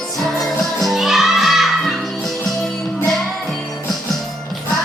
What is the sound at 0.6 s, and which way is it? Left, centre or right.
Music, centre.